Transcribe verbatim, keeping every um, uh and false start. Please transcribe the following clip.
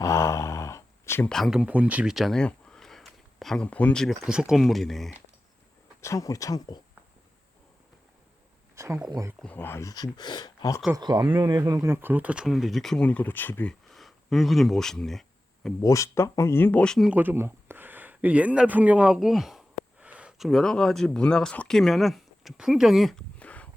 아, 지금 방금 본 집 있잖아요. 방금 본 집의 부속 건물이네. 창고에 창고. 창고가 있고. 와, 이 집 아까 그 앞면에서는 그냥 그렇다 쳤는데 이렇게 보니까 또 집이 은근히 멋있네. 멋있다? 어, 이 멋있는 거죠 뭐. 옛날 풍경하고 좀 여러 가지 문화가 섞이면은 좀 풍경이.